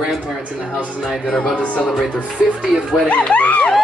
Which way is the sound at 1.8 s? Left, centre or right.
Centre.